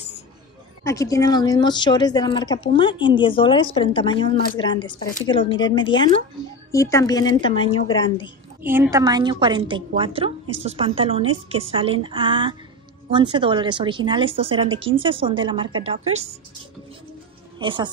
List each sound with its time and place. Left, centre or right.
0.8 s a woman's voice: centre
8.6 s a woman's voice: centre; by 16.3 s right
17.6 s speech: centre